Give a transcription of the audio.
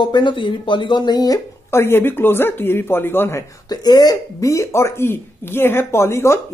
Open है तो ये भी पॉलीगॉन नहीं है, और ये भी क्लोज है तो ये भी पॉलीगॉन है। तो ए, बी और ई ये है पॉलीगॉन।